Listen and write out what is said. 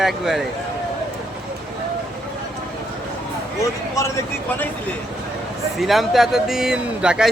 একবারে। ছিলাম তো এতদিন ঢাকায়।